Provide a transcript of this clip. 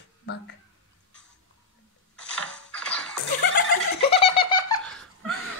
Bak.